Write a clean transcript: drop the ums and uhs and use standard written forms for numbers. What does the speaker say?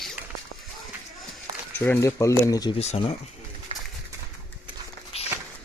చూడండి, పళ్ళు అన్నీ చూపిస్తాను.